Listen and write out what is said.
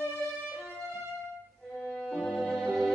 (no speech)